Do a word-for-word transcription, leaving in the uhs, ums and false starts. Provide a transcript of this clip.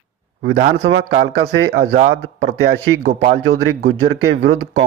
विधानसभा कालका से आज़ाद प्रत्याशी गोपाल चौधरी गुज्जर के विरुद्ध।